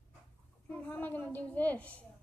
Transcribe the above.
How am I gonna do this?